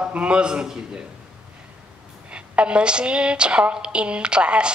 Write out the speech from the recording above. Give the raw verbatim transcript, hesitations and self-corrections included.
Mustn't you do? I mustn't talk in class.